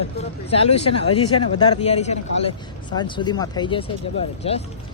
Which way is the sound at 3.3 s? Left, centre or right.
Centre.